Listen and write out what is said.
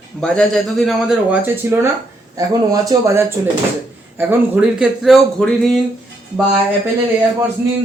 বাজাজ এতদিন আমাদের ওয়াচে ছিল না, এখন ওয়াচেও বাজাজ চলে এসেছে। এখন ঘড়ির ক্ষেত্রেও ঘড়ি নিন বা অ্যাপেলের এয়ারপডস নিন।